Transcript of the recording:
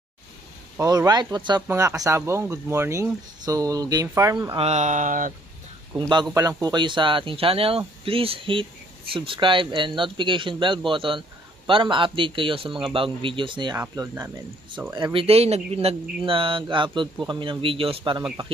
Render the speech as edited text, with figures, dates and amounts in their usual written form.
Alright, what's up mga kasabong? Good morning. So, Game Farm, kung bago pa lang po kayo sa ating channel, please hit subscribe and notification bell button para ma-update kayo sa mga bagong videos na i-upload namin. So, everyday nag-upload po kami ng videos para magpakita